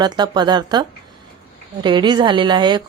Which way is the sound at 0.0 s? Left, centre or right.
Centre.